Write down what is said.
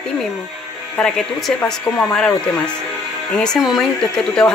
Ti mismo, para que tú sepas cómo amar a los demás. En ese momento es que tú te vas